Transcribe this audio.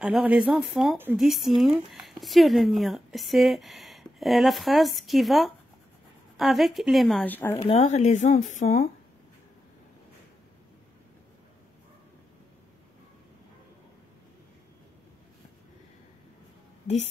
Alors, les enfants dessinent sur le mur. C'est la phrase qui va avec l'image. Alors, les enfants